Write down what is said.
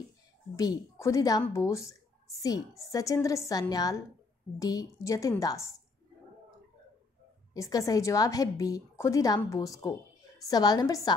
B Khudiram Bose, C Sachindra Sanyal, D Jatin Das. इसका सही जवाब है बी खुदीराम बोस को। सवाल नंबर 7।